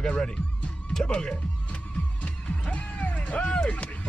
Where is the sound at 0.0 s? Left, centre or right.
Left.